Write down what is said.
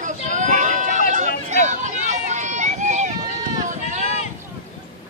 Too much now, let's go.